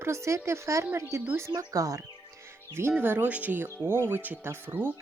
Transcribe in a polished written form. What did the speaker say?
Просити фермер дідусь Макар. Він вирощує овочі та фрукти.